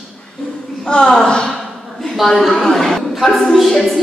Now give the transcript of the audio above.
Ah, Marlene, du kannst mich jetzt